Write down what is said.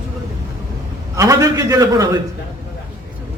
আমাদেরকে জেলে পড়া হয়েছে।